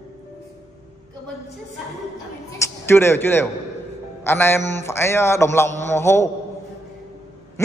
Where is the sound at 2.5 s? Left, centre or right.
Centre.